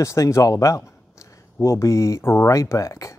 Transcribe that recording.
This thing's all about. We'll be right back.